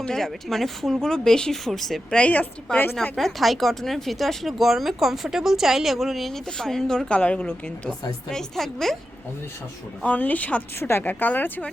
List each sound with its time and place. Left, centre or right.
0.0 s speech: centre
2.1 s speech: left
2.7 s speech: centre
10.0 s speech: left
10.8 s speech: left
11.1 s speech: left